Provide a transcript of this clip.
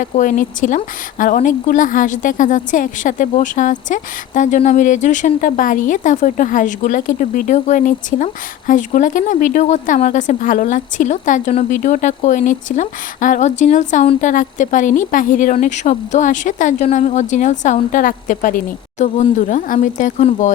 করে নিচ্ছিলাম। আর অনেকগুলা হাঁস দেখা যাচ্ছে একসাথে বসা আছে, তার জন্য আমি রেজলিউশনটা বাড়িয়ে তারপর একটু হাঁসগুলাকে একটু ভিডিও করে নিচ্ছিলাম। হাঁসগুলাকে না ভিডিও করতে আমার কাছে ভালো লাগছিল, তার জন্য ভিডিওটা করে নিচ্ছিলাম। আর অরিজিনাল সাউন্ডটা রাখতে পারিনি, বাহিরের অনেক শব্দ আসে, তার জন্য আমি অরিজিনাল সাউন্ডটা রাখতে পারিনি। তো বন্ধুরা, আমি তো এখন।